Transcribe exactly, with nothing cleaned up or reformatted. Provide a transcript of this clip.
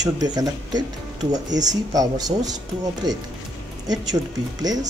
Should be connected to a A C power source to operate. It should be placed.